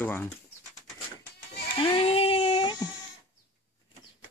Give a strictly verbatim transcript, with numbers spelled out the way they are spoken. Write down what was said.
Doang.